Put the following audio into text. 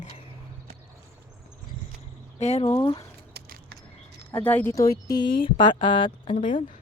Pero, aday dito iti, ano ba yun?